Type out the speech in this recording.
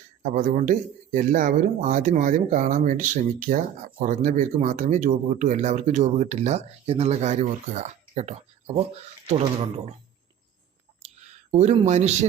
അപ്പോൾ അതുകൊണ്ട് എല്ലാവരും ആദ്യം ആദ്യം കാണാൻ വേണ്ടി ശ്രമിക്കുക. കുറഞ്ഞ പേർക്ക് മാത്രമേ ജോബ് കിട്ടൂ, എല്ലാവർക്കും ജോബ് കിട്ടില്ല എന്നുള്ള കാര്യം ഓർക്കുക കേട്ടോ. അപ്പോൾ തുടർന്ന് കണ്ടോളൂ. ഒരു മനുഷ്യൻ.